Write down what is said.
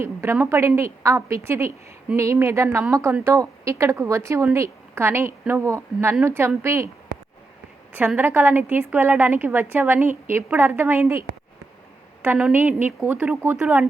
భ్రమపడింది ఆ పిచ్చిది. నీ మీద నమ్మకంతో ఇక్కడకు వచ్చి ఉంది. కానీ నువ్వు నన్ను చంపి చంద్రకళని తీసుకువెళ్ళడానికి వచ్చావని ఎప్పుడు అర్థమైంది. తనుని నీ కూతురు కూతురు.